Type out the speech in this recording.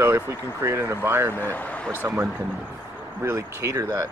So if we can create an environment where someone can really cater that.